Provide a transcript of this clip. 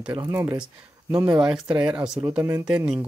Los nombres. No me va a extraer absolutamente ningún.